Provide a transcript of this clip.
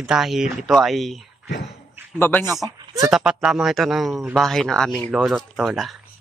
Dahil ito ay Babay nga ako. Sa tapat lamang ito ng bahay ng aming lolo at lola.